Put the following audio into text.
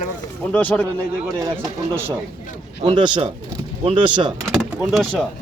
1500 টাকা নেই করে রাখছি। 1500, 1500, 1500, 1500।